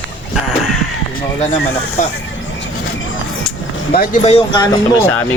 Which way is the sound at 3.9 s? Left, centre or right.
Left.